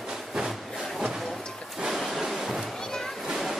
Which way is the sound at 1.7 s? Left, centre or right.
Centre.